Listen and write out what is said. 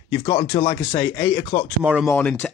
You've got until, like I say, 8 o'clock tomorrow morning to